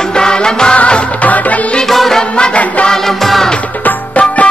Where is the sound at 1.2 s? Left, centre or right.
Left.